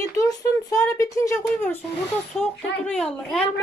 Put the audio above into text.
Dursun sonra bitince koyuversin. Burada soğukta duruyorlar. Elma.